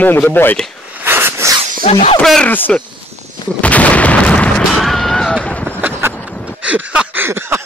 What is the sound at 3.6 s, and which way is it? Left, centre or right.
Gunshot, left.